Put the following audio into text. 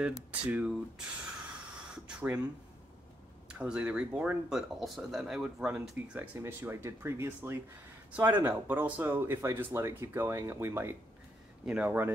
To trim Jose the Reborn, but also then I would run into the exact same issue I did previously. So I don't know, but also if I just let it keep going, we might, you know, run